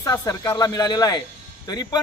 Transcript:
सरकारला मिळालेला आहे, तरी पण.